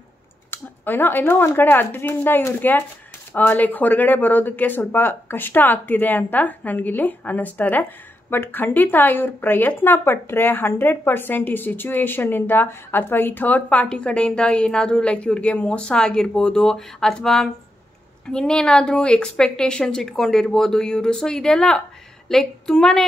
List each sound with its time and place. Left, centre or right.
0.5 s a woman's voice: left; by 23.0 s centre